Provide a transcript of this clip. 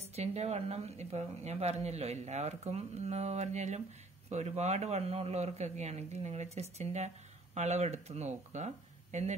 ചെസ്റ്റിന്റെ വണ്ണം ഇപ്പം ഞാൻ പറഞ്ഞല്ലോ, എല്ലാവർക്കും എന്ന് പറഞ്ഞാലും ഇപ്പോൾ ഒരുപാട് വണ്ണമുള്ളവർക്കൊക്കെ ആണെങ്കിൽ നിങ്ങൾ ചെസ്റ്റിന്റെ അളവെടുത്ത് നോക്കുക. എന്നിട്ട്.